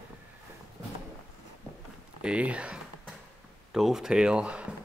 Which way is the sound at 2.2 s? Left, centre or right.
Centre.